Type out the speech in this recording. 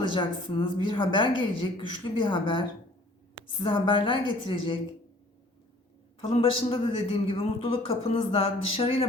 Alacaksınız. Bir haber gelecek, güçlü bir haber. Size haberler getirecek. Falın başında da dediğim gibi mutluluk kapınızda, dışarıyla.